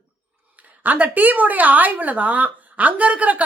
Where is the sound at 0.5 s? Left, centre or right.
Right.